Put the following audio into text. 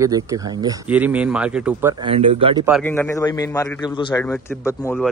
ये देख के खाएंगे। ये रही मेन मार्केट ऊपर, एंड गाड़ी पार्किंग करनी है तो भाई मेन मार्केट के बिल्कुल साइड में तिब्बत मॉल।